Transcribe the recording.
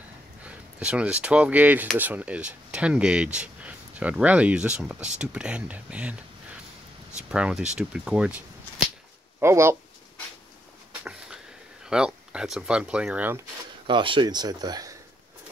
This one is 12 gauge, this one is 10 gauge. So I'd rather use this one, but the stupid end, man. It's the problem with these stupid cords. Oh well. Well, I had some fun playing around. I'll show you inside the